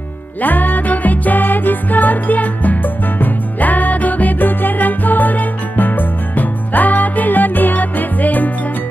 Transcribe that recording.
Là dove c'è discordia, là dove brucia il rancore, fa che la mia presenza.